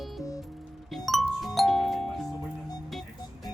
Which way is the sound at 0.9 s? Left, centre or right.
Centre.